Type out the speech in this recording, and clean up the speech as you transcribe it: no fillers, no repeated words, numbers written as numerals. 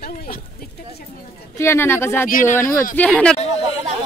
प्रिया नानाको जादु हो भने प्रिया नाना।